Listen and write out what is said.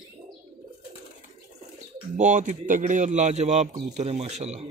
बहुत ही तगड़े और लाजवाब कबूतर है माशाल्लाह।